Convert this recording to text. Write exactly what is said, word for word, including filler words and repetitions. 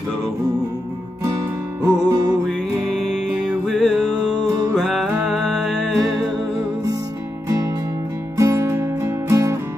Low. Oh, we will rise.